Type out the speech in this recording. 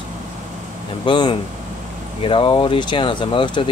And boom, you get all these channels, and most of